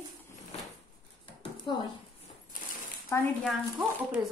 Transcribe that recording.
Poi pane bianco, ho preso.